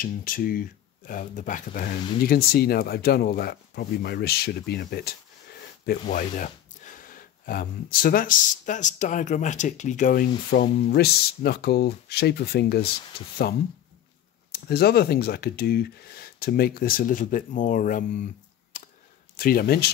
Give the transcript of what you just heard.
To the back of the hand. And you can see now that I've done all that, probably my wrist should have been a bit wider. So that's diagrammatically going from wrist, knuckle, shape of fingers to thumb. There's other things I could do to make this a little bit more three-dimensional.